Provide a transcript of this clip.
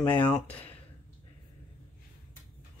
Out.